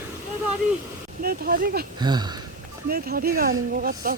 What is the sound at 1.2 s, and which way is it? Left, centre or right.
Speech, right.